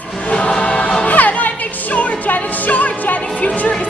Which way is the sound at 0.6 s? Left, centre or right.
Left.